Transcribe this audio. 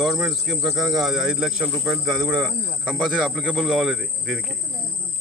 Government scheme ప్రకారంగా అది 5 లక్షల రూపాయలు, అది కూడా కంపల్సరీ అప్లికబుల్ కావాలి ఇది దీనికి.